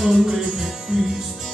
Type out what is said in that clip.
A reggae priest.